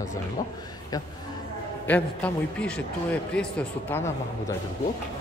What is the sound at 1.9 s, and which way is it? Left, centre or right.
A man's voice, centre.